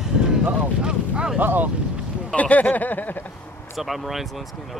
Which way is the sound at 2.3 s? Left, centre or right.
Left.